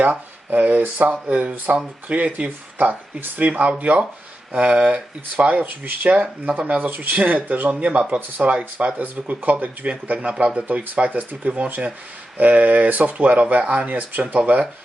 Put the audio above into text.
Sound Creative, tak, Xtreme Audio, X-Fi oczywiście, natomiast oczywiście też on nie ma procesora X-Fi, to jest zwykły kodek dźwięku tak naprawdę, to X-Fi to jest tylko i wyłącznie software'owe, a nie sprzętowe.